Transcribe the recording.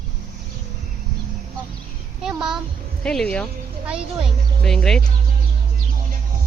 Hey, Mom. Hey, Livia. How you doing? Doing great.